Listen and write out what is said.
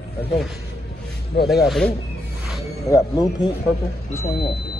Let's go. Look, they got blue. They got blue, pink, purple. Which one you want?